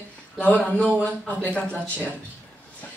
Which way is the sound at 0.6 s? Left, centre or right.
Centre.